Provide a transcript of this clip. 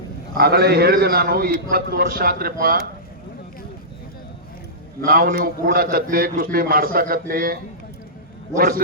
ಆಗಲೇ ಹೇಳಿದೆ ನಾನು, 20 ವರ್ಷ ಆತ್ರಿಪ್ಪ ನಾವು ನೀವು ಕೂಡಕತ್ತೆ, ಕುಸ್ತಿ ಮಾಡ್ಸಕತ್ತೆ ವರ್ಷ.